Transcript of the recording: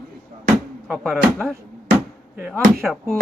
aparatlar. Ahşap bu.